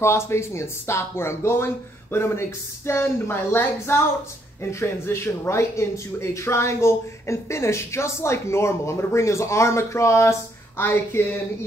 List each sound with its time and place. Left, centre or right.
0.0 s speech: left
10.8 s speech: left